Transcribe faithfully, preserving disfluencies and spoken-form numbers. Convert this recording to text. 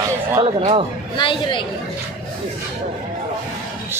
चलो ना। नहीं चलेगी।